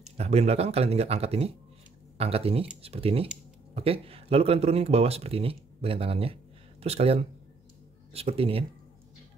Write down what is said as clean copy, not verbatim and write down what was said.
Nah, bagian belakang kalian tinggal angkat ini seperti ini. Oke, lalu kalian turunin ke bawah seperti ini bagian tangannya. Terus kalian seperti ini ya.